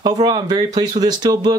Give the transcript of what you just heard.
Overall, I'm very pleased with this steelbook.